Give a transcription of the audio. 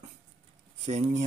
1200。